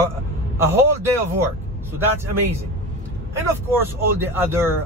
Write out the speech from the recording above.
A whole day of work. So that's amazing. And of course, all the other